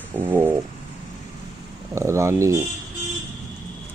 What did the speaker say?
वो रानी।